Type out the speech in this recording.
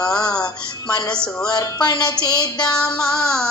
మనసు అర్పణ చేద్దామా.